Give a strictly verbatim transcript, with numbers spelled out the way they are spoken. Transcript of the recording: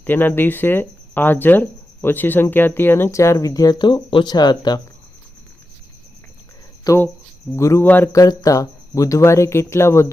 તેના દિવસે હાજર ઓછી સંખ્યા હતી અને ચાર વિદ્યાર્થીઓ ઓછા હતા. તો ગુરુવાર કરતાં બુધવારે કેટલા વધુ?